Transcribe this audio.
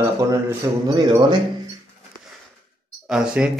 Para poner el segundo nido, ¿vale? Así.